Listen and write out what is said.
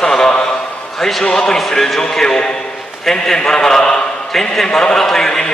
様が会場を後にする情景を、点々バラバラ、点々バラバラという音に。